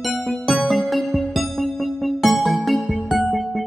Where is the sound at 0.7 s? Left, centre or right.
Centre.